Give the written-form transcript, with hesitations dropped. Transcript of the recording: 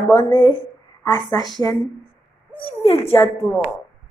Abonner à sa chaîne immédiatement.